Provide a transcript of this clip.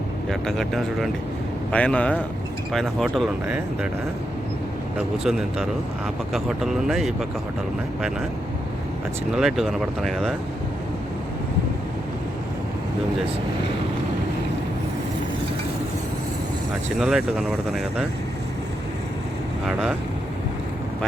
ఎట్ట కట్టినా చూడండి. పైన పైన హోటల్ ఉన్నాయి, దడ ఇక్కడ కూర్చొని తింటారు. ఆ పక్క హోటళ్ళు ఉన్నాయి, ఈ పక్క హోటల్ ఉన్నాయి. పైన ఆ చిన్న లైట్లు కనబడుతున్నాయి కదా, జూమ్ చేసి ఆ చిన్న లైట్లు కనబడుతున్నాయి కదా ఆడ.